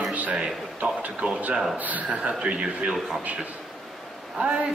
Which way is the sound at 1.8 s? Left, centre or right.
Right.